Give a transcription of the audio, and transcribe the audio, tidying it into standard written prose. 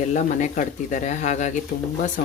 ಎಲ್ಲ ಮನೆ ಕಟ್ತಿದ್ದಾರೆ, ಹಾಗಾಗಿ ತುಂಬ.